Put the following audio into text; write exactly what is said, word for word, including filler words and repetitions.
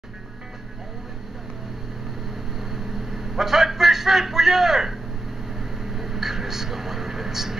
Va te faire couper les cheveux, le pouilleux! Oh, Christ, comment le petit.